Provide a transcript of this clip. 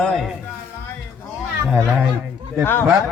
ย ได้อะไร ได้ฟัก